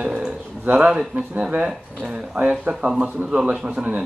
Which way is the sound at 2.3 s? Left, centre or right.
Right.